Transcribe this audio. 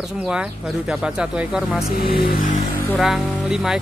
Semua baru dapat satu ekor, masih kurang 5.